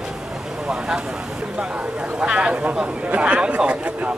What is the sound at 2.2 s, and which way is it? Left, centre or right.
A man's voice, centre.